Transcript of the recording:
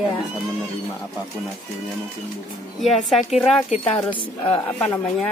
Bisa menerima apapun hasilnya mungkin, Bu. Ya, saya kira kita harus apa namanya?